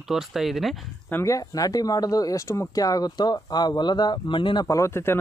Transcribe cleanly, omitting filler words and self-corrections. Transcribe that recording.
ತೋರಿಸ್ತಾ ಇದ್ದೀನಿ. ನಮಗೆ ನಾಟಿ ಮಾಡೋದು ಎಷ್ಟು ಮುಖ್ಯ ಆಗುತ್ತೋ ಆ ಹೊಲದ ಮಣ್ಣಿನ ಫಲವತ್ತತೆಯನ್ನು.